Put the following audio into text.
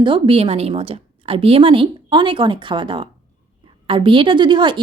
বিয়ে মানেই মজা, আর বিয়ে মানেই অনেক অনেক খাওয়া দাওয়া। আর বিয়েটা যদি হয়।